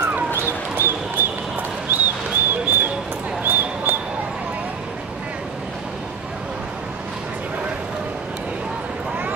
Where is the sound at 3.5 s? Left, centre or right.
Right.